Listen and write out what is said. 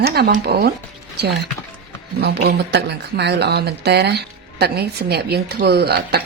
ណាបងប្អូនចាបងប្អូនមកទឹកឡើងខ្មៅល្អមែនតើណាទឹកនេះសម្រាប់យើងធ្វើទឹក។